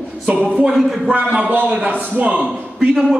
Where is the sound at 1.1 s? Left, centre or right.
Right.